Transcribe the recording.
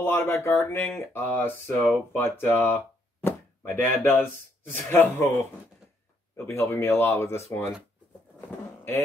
A lot about gardening, but my dad does, so he'll be helping me a lot with this one.